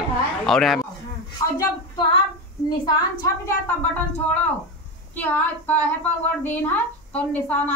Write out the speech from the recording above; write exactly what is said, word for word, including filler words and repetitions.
और यहाँ और जब तुहार निशान छप जाए तब बटन छोड़ो कि हाँ काहे पर वोट दीन है तो निशान।